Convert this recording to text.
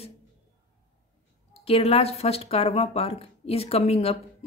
Kerala's first Karwaan park is coming up.